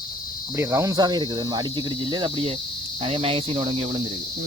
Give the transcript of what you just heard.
அப்படி ரவுண்ட்ஸாகவே இருக்குது. நம்ம அடிச்சு கிடிச்சு இல்லை, அது அப்படியே நிறைய மேகசினோட இங்கே விழுந்துருக்கு.